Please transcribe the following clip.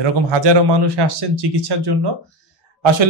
এরকম হাজারো মানুষ আসছেন চিকিৎসার জন্য। আসলে।